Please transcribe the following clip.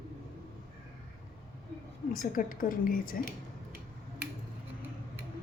असं कट करून घ्यायचं आहे.